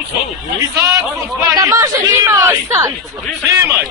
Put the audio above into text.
I zatvor Da može njima ostati. Snimaj!